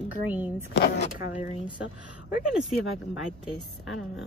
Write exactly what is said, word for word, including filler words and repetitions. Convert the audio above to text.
Greens, 'cause I like collard greens. So we're gonna see if I can bite this. I don't know.